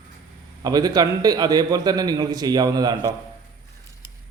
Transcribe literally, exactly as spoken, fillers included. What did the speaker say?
അപ്പോൾ ഇത് കണ്ട് അതേപോലെ തന്നെ നിങ്ങൾക്ക് ചെയ്യാവുന്നതാണ് കേട്ടോ.